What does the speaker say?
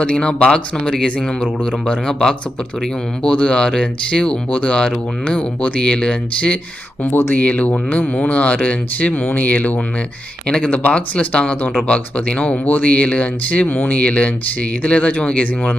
பார்த்தீங்கன்னா box number, guessing number கொடுக்குறோம் பாருங்கள். பாக்ஸை பொறுத்த வரைக்கும் 965, 961, 975, 971, 365, 371. எனக்கு இந்த பாக்ஸில் ஸ்ட்ராங்காக தோன்ற பாக்ஸ் பார்த்தீங்கன்னா 975, 375. இதில் ஏதாச்சும் உங்கள் கெஸிங்.